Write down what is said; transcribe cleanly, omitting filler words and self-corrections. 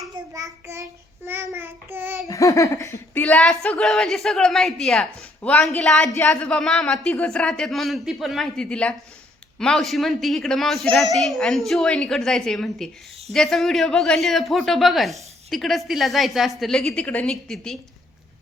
तिला सगळं म्हणजे सगळं माहिती आहे. वांगीला आजी, आजोबा, मामा तिघच राहतात म्हणून ती पण माहिती तिला. मावशी म्हणती, इकडं मावशी राहते आणि चिवहिनीकडे जायचंय म्हणते. ज्याचा व्हिडिओ बघन, ज्याचा फोटो बघन, तिकडंच तिला जायचं असतं. लगेच तिकडं निघते ती.